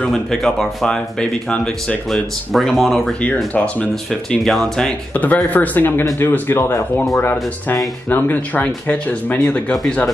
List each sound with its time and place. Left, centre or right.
0.0 s speech: centre
2.0 s speech: centre
3.5 s speech: centre
3.9 s speech: centre
5.1 s speech: centre
8.9 s speech: centre